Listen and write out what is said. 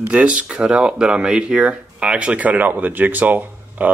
This cutout that I made here, I actually cut it out with a jigsaw.